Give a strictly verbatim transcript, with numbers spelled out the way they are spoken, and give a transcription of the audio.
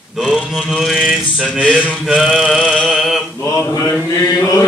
Domnului să ne rugăm. Doamne, miluiește!